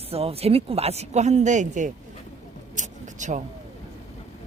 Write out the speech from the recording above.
재밌고 맛있고 한데 이제 그쵸.